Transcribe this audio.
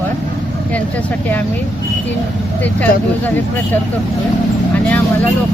यांच्यासाठी आम्ही 3 ते 4 दिवस झाले प्रचार करतोय आणि आम्हाला लोक.